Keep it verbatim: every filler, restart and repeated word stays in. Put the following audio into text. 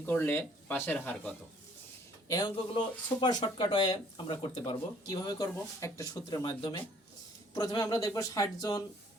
করলে পাশের হার কত? এই অঙ্কগুলো সুপার শর্টকাট হয়ে আমরা করতে পারবো। কিভাবে করব? একটা সূত্রের মাধ্যমে। প্রথমে আমরা দেখব ষাট জন।